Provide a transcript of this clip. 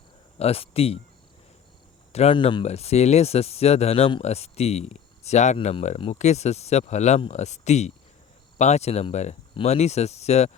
अस्ति। 3 number, શૈલેષस्य Dhanam અસ્તિ. 4 number, મુકેશस्य ફલમ અસ્તિ. 5 number, મનીષस्य.